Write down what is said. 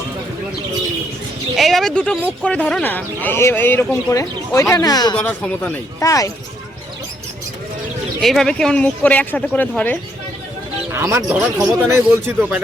এইভাবে দুটো মুখ করে ধরো না, এইরকম করে। ওইটা না, দুটো ধরার ক্ষমতা নেই। তাই এইভাবে কেমন মুখ করে একসাথে করে ধরে। আমার ধরার ক্ষমতা নেই বলছি তো।